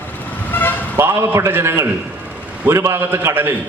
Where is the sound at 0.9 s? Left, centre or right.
Right.